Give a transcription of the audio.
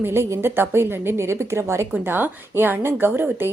மேல எந்த தப்பு இல்லைன்னு நிரூபிக்கிற வரைக்கும் தான் என் அண்ணன் கௌரவத்தை.